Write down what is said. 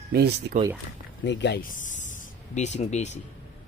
Misis ni Kuya, ni guys. Busy busy.